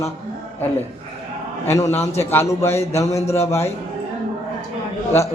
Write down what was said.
એટલે એનું નામ છે કાલુભાઈ ધર્મેન્દ્રભાઈ.